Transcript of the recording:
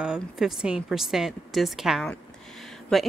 15% discount. But